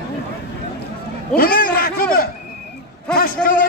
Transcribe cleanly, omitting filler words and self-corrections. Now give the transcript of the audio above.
Uning raqibi Qashqadaryo.